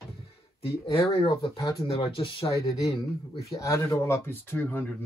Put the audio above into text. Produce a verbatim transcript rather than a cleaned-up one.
The area of the pattern that I just shaded in, if you add it all up, is two hundred.